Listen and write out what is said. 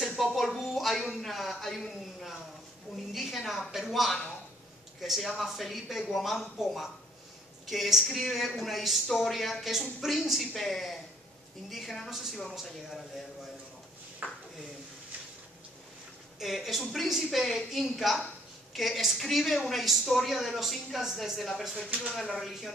El Popol Vuh, hay un indígena peruano que se llama Felipe Guamán Poma, que escribe una historia, que es un príncipe indígena, no sé si vamos a llegar a leerlo a él o no. Es un príncipe inca que escribe una historia de los incas desde la perspectiva de la religión.